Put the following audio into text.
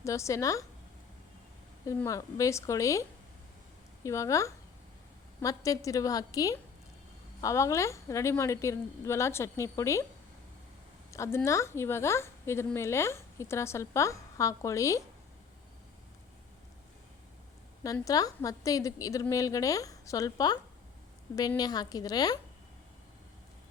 ದೋಸೆನ ಇದು ಬೇಯಿಸ್ಕೊಳ್ಳಿ. ಇವಾಗ ಮತ್ತೆ ತಿರುವು ಹಾಕಿ ಆವಾಗಲೇ ರೆಡಿ ಮಾಡಿಟ್ಟಿದ್ವಲ್ಲ ಚಟ್ನಿ ಪುಡಿ, ಅದನ್ನು ಇವಾಗ ಇದ್ರ ಮೇಲೆ ಈ ಥರ ಸ್ವಲ್ಪ ಹಾಕ್ಕೊಳ್ಳಿ. ನಂತರ ಮತ್ತೆ ಇದ್ರ ಮೇಲ್ಗಡೆ ಸ್ವಲ್ಪ ಬೆಣ್ಣೆ ಹಾಕಿದರೆ.